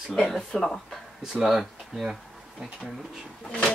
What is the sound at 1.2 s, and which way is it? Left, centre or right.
Speech, centre.